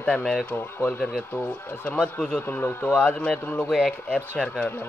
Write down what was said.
है मेरे को कॉल करके, तो ऐसा मत पूछो तुम लोग। तो आज मैं तुम लोगों को एक ऐप शेयर करने।